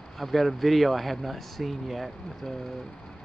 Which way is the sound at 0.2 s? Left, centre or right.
Centre.